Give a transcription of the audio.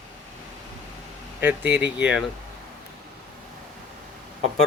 എത്തിയിരിക്കുകയാണ്. അപ്പർ.